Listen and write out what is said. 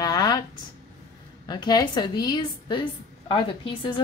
That. Okay, so these are the pieces.